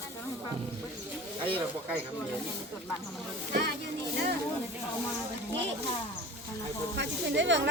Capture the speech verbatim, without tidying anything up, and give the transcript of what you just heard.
ใกล้เราบ่ใกล้ครับ ค่ะอยู่นี่เด้อ นี่ เขาจะขึ้นได้เบิ่ง.